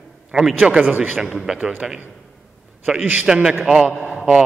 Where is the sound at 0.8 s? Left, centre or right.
Right.